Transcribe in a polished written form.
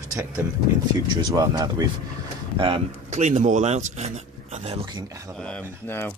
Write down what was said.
Protect them in future as well, now that we've cleaned them all out and they're looking a hell of a lot better. Now.